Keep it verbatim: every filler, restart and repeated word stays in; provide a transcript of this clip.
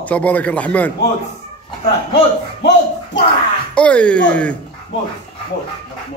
تبارك الرحمن. موت موت موت. اوي. موت موت.